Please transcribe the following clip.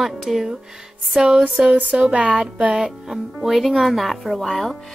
Want to so, so, so bad, but I'm waiting on that for a while.